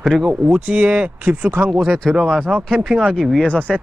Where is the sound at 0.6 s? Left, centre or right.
Right.